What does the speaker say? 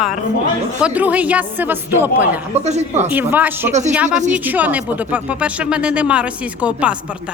По-друге, я з Севастополя. Покажіть паспорт. І ваші, я Покажіть свій російський вам нічого не буду. паспорт тоді. По-перше, в мене нема російського паспорта.